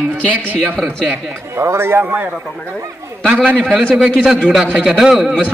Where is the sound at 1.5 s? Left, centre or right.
Right.